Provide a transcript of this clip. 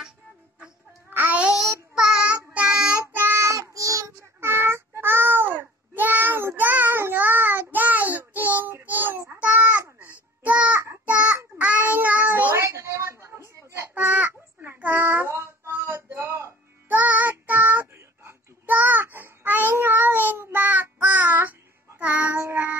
I pa ta ta tim a o dan dan o dai tin tin ta do do I know it pa ka do do do I know it ba ka.